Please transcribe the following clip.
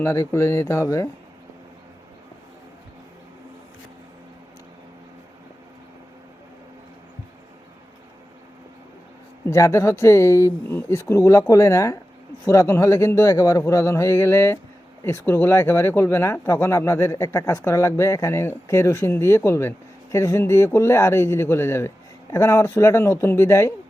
খুলে নিতে হবে। যাদের হচ্ছে এই স্ক্রুগুলো খোলে না, পুরাতন হলে কিন্তু একেবারে পুরাতন হয়ে গেলে স্ক্রুগুলো একেবারে খুলবে না, তখন আপনাদের একটা কাজ করা লাগবে, এখানে কেরোসিন দিয়ে খুলবেন। কেরোসিন দিয়ে করলে আরও ইজিলি খুলে যাবে। এখন আমার চুলাটা নতুন বিদায়।